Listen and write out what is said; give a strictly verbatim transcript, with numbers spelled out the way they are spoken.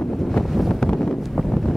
(no speech)